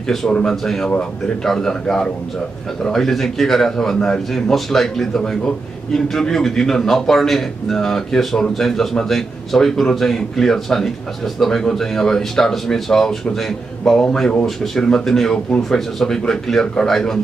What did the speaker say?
केसहरूमा चाहिँ अब धेरै टाढो जान गाह्रो हुन्छ। तर अहिले चाहिँ के गरेको छ भन्दाखेरि चाहिँ मोस्ट लाइकली तपाईँको इन्टरभ्यू दिन नपर्ने केसहरू चाहिँ जसमा चाहिँ सबै कुरो चाहिँ क्लियर छ नि, जस्तो तपाईँको चाहिँ अब स्टाटसमै छ, उसको चाहिँ बाबामै हो, उसको श्रीमती नै हो, प्रुफै छ, सबै कुरा clear cut I-1।